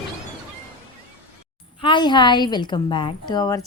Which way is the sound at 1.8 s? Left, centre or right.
Centre.